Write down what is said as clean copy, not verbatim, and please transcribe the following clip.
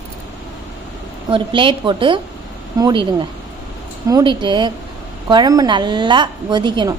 ஒரு பிளேட் போட்டு மூடிடுங்க. மூடிட்டு குழம்பு நல்லா கொதிக்கணும்.